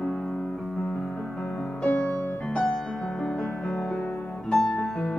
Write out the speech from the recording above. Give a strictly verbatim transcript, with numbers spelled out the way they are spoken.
(no speech)